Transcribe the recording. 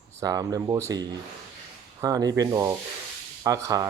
3แลมโบ4 5นี้เป็นออก อาขา